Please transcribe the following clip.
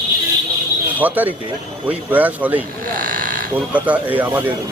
6 তারিখে ওই প্রয়াস হলেই কলকাতা এই আমাদের।